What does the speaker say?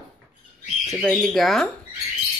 Você vai ligar.